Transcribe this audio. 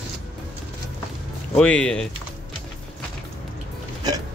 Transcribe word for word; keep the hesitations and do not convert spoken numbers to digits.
Oi.